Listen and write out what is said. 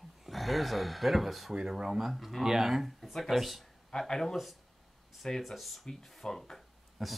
There's a bit of a sweet aroma on there. It's like I'd almost say it's a sweet funk. A